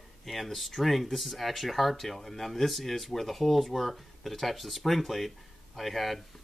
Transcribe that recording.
And the string, this is actually a hardtail. And then this is where the holes were that attached to the spring plate. I had